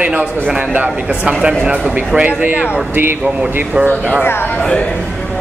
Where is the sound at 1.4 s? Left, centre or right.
Centre.